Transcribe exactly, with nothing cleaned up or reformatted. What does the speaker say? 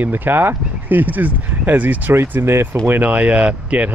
In the car. He just has his treats in there for when I uh, get home.